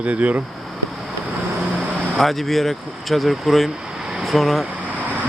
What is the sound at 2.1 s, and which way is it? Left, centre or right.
Speech, centre.